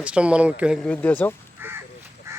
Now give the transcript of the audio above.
మన ముఖ్య ఉద్దేశం.